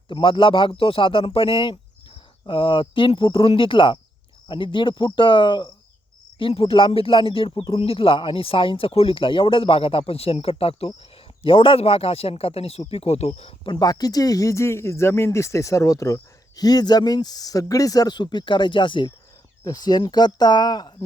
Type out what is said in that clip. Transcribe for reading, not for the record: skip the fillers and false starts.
तर मधला भाग तो साधारणपणे 3 फूट रुंदीतला आणि 1.5 फूट, 3 फूट लांबीतला आणि 1.5 फूट रुंदीतला आणि 6 इंच खोलीतला, एवढ्याच भागात आपण शेणखत टाकतो. एवढाच भाग हा शेणखताने सुपीक होतो. पण बाकीची ही जी जमीन दिसते सर्वत्र, ही जमीन सगळी जर सुपीक करायची असेल तर शेणखताने.